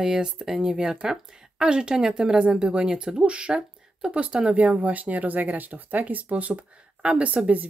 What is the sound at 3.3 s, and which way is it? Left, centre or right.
Speech, right.